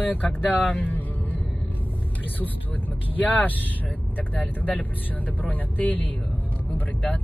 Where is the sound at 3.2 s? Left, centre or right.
Left.